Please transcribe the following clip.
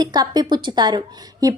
కప్పిపుచ్చుతారు.